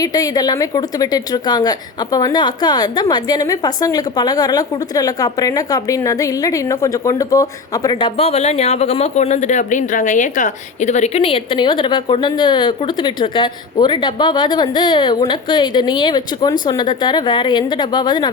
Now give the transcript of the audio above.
இதெல்லாமே கொடுத்து விட்டுட்டு இருக்காங்க. அப்போ வந்து அக்கா அதான் மத்தியானமே பசங்களுக்கு பலகாரம்லாம் கொடுத்துட்டலக்கா, அப்புறம் என்னக்கா அப்படின்னது, இல்லடி இன்னும் கொஞ்சம் கொண்டு போ, அப்புறம் டப்பாவெல்லாம் ஞாபகமாக கொண்டு வந்துடு அப்படின்றாங்க. ஏக்கா இது வரைக்கும் நீ எத்தனையோ தடவை கொண்டு வந்து கொடுத்து விட்டுருக்க, ஒரு டப்பாவாவது வந்து உனக்கு இது நீயே வச்சுக்கோன்னு சொன்னதை தவிர வேற எந்த டப்பாவாவது நான்